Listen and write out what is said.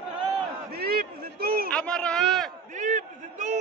دیپ سدھو امر ہے۔ دیپ سدھو۔